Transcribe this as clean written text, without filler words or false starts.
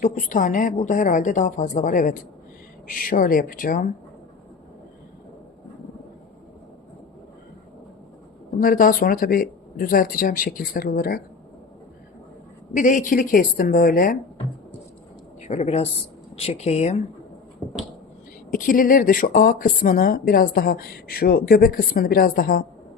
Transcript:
9 tane. Burada herhalde daha fazla var. Evet. Şöyle yapacağım. Bunları daha sonra tabii düzelteceğim şekilsel olarak. Bir de ikili kestim böyle. Şöyle biraz çekeyim. İkilileri de şu A kısmını biraz daha, şu göbek kısmını biraz daha.